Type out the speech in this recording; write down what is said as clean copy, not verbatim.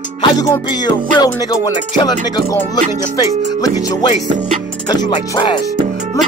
How you gonna be a real nigga when a killer nigga gonna look in your face, look at your waist, cause you like trash. Look.